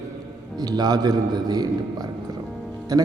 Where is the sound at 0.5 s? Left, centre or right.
Right.